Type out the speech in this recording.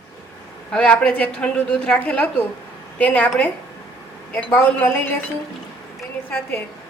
હવે આપણે જે ઠંડુ દૂધ રાખેલ હતું તેને આપણે એક બાઉલમાં લઈ લેશું. તેની સાથે.